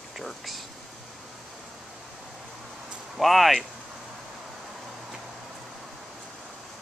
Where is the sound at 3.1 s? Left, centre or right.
Centre.